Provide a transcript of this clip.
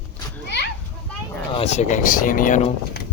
આ છે કંઈક સીન અહીંયાનું.